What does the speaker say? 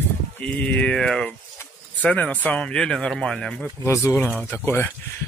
И цены на самом деле нормальные. Мы лазурное такое.